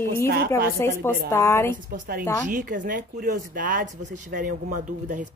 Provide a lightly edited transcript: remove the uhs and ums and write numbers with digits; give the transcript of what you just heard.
Livre para vocês postarem. Vocês postarem, tá? Dicas, né? Curiosidades, se vocês tiverem alguma dúvida a respeito.